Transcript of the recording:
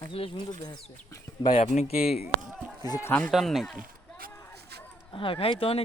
আসলে সুন্দর দেখাচ্ছে। ভাই, আপনি কি কিছু খান টান নাকি? হ্যাঁ, খাই তো অনেক।